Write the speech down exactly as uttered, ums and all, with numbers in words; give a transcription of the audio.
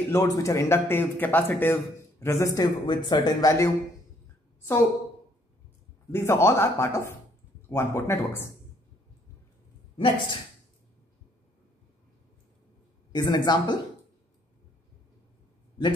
Loads which are inductive, capacitive, resistive with certain value. So these are all are part of one port networks. Next is an example. Let's